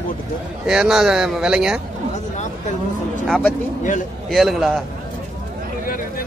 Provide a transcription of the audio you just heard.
என்ன விலைங்க? 47 ஏழுங்களா?